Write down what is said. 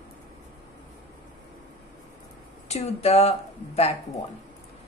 to the back wall.